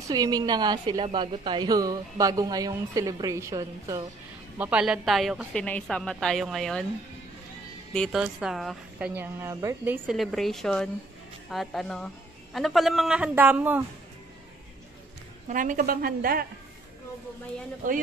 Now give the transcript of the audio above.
Swimming na nga sila bago ngayong celebration. So, mapalad tayo kasi naisama tayo ngayon dito sa kanyang birthday celebration. At ano pala mga handa mo? Marami ka bang handa? Opo, may ano. O.